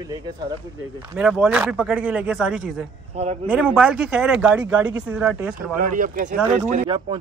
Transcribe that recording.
लेके सारा कुछ ले गए, मेरा वॉलेट भी पकड़ के ले गए, सारी चीज़ें। मेरे मोबाइल की खैर है, गाड़ी किसी तरह टेस्ट करवा लो। गाड़ी अब कैसे ज़्यादा दूर नहीं।